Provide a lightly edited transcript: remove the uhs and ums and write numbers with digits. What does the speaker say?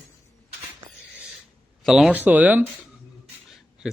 তালা মারছো বাজান?